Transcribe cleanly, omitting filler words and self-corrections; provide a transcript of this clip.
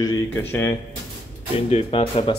Qəşəng. İndi mən.